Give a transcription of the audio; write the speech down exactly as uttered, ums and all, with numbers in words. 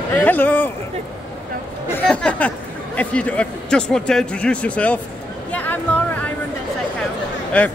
Hello! If you do, if you just want to introduce yourself. Yeah, I'm Laura, I run Bedside Cow. Uh,